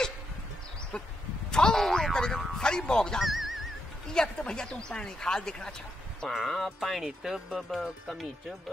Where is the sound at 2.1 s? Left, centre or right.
Centre.